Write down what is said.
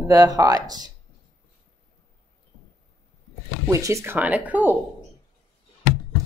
The height, which is kind of cool.